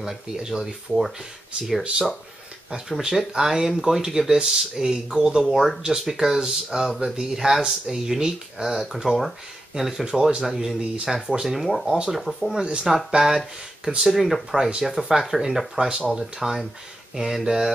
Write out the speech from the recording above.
Like the Agility 4 see here. So that's pretty much it. I am going to give this a gold award just because of it has a unique controller, and the controller is not using the SandForce anymore. Also, the performance is not bad considering the price. You have to factor in the price all the time, and